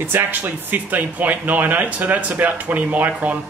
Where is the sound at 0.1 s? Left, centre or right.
Right.